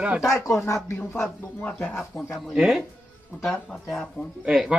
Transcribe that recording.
Tu tá cornado de um, faz uma terra a ponte amanhã. Hein? Tu tá pra terra a ponte. É, vai.